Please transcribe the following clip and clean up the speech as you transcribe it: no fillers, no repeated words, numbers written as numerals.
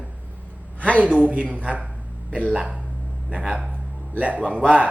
ให้ดูพิมพ์ครับเป็นหลักนะครับ และหวังว่า